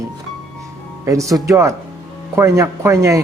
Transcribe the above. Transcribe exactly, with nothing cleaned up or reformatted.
เป็นสุดยอด ควายยักษ์ควายใหญ่